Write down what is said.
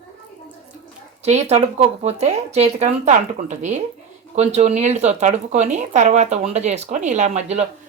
చెయ్యి తడుపుకోకపోతే చేతికంతా అంటుకుంటుంది. కొంచెం నీళ్ళతో తడుపుకొని తర్వాత ఉండ చేసుకొని ఇలా మధ్యలో.